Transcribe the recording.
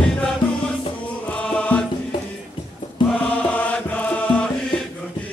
Na nusu haki, maana hivyo.